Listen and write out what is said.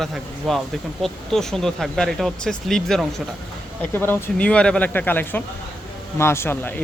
থাকবে। ওয়াও, দেখুন কত সুন্দর থাকবে। আর এটা হচ্ছে স্লিভসের অংশটা, একেবারে হচ্ছে নিউ অ্যারাইভাল একটা কালেকশন মাশাআল্লাহ।